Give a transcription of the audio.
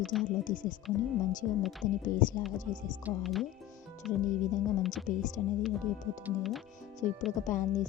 జార్లో తీసేసుకొని మంచిగా మెత్తని పేస్ట్ లాగా చేసేసుకోవాలి. చూడండి, ఈ విధంగా మంచి పేస్ట్ అనేది రెడీ అయిపోతుంది కదా. సో ఇప్పుడు ఒక ప్యాన్.